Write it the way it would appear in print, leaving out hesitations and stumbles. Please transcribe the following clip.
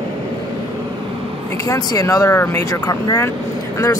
You can see another major carpenter ant, and there's